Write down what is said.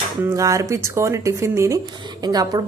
ఇంకా అర్పించుకొని టిఫిన్ తిని ఇంకా అప్పుడు.